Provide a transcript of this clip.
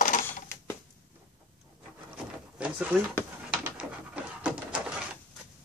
Basically.